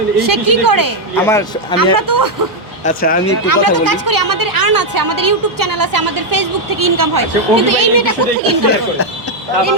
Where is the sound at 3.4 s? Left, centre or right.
Right.